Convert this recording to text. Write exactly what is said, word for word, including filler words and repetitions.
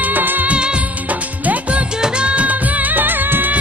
वे गुजरा वे।